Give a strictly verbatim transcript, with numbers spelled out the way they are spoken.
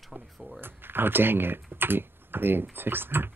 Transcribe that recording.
twenty-four. Oh, dang it. They, they fixed that?